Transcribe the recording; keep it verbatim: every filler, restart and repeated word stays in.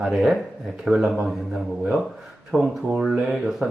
아래 개별 난방이 된다는 거고요. 총 둘, 넷, 여섯.